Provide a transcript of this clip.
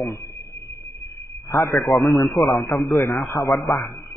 พระแต่ก่อนไม่เหมือนพวกเราทำด้วยนะพระวัดบ้าน